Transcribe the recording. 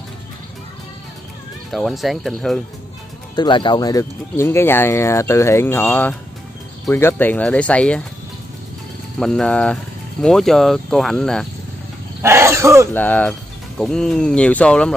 Cầu ánh sáng tình thương, tức là cầu này được những cái nhà từ thiện họ quyên góp tiền lại để xây á. Mình múa cho cô Hạnh nè là cũng nhiều show lắm rồi.